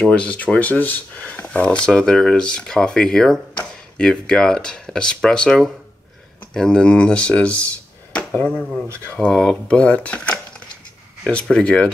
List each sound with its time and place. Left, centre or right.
0.0 s speech: centre
8.1 s a sound: centre
8.5 s speech: centre
11.5 s speech: centre